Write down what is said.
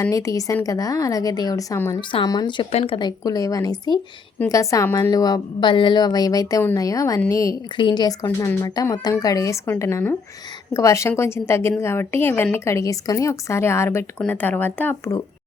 అన్నీ తీసాను కదా. అలాగే దేవుడి సామాన్లు చెప్పాను కదా ఎక్కువ లేవు అనేసి. ఇంకా సామాన్లు బల్లలు అవి ఏవైతే ఉన్నాయో అవన్నీ క్లీన్ చేసుకుంటున్నాను అనమాట. మొత్తం కడిగేసుకుంటున్నాను. ఇంకా వర్షం కొంచెం తగ్గింది కాబట్టి ఇవన్నీ కడిగేసుకొని ఒకసారి ఆరబెట్టుకున్న తర్వాత అప్పుడు.